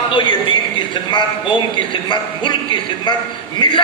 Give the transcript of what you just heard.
तो ये दीन की खिदमत, कौम की खिदमत, मुल्क की खिदमत, मिल्लत।